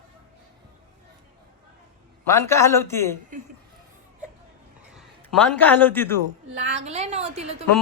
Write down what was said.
मान काय हलवतीये? मान काय हलवती तू? लागलंय ना हो तिला. तुम्ही.